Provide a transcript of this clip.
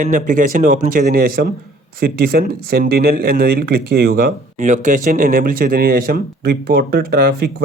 Application open ചെയ്തതിനു ശേഷം citizen sentinel എന്നതിൽ ക്ലിക്ക് ചെയ്യുക. ലൊക്കേഷൻ എനേബിൾ ചെയ്തതിനു ശേഷം റിപ്പോർട്ട് ട്രാഫിക്.